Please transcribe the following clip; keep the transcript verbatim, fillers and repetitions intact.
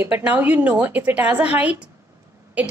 But now you know if it has a height, it